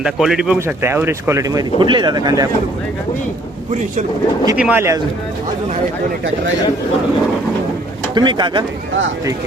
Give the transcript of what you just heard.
कांदा क्वालिटी बघू शकता, ॲव्हरेज क्वालिटीमध्ये. कुठले दादा कांदे आपण? किती माल आहे अजून? अजून आहे दोन एक ट्रॅक्टर. तुम्ही काका? ठीक आहे.